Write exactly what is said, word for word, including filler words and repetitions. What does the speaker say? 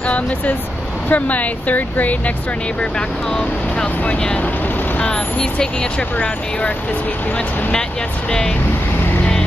Um, this is from my third grade next door neighbor back home in California. Um, he's taking a trip around New York this week. We went to the Met yesterday, and